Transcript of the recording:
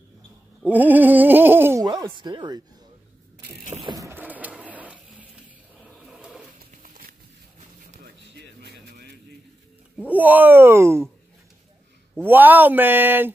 Ooh, that was scary. I feel like shit, man. I got no energy. Whoa! Wow, man.